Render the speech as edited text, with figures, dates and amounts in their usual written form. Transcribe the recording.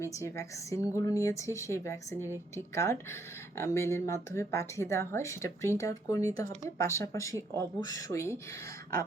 যে ভ্যাকসিনগুলো নিয়েছি সেই ভ্যাকসিনের একটি কার্ড মেলের মাধ্যমে পাঠিয়ে দেওয়া হয়, সেটা প্রিন্ট আউট করে নিতে হবে। পাশাপাশি অবশ্যই।